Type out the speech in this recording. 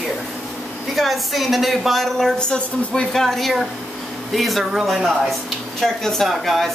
Here. You guys seen the new bite alert systems we've got here? These are really nice. Check this out, guys.